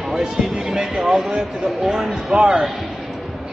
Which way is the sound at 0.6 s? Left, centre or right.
Centre.